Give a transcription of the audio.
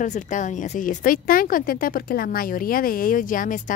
Resultado, amigas. Y estoy tan contenta porque la mayoría de ellos ya me está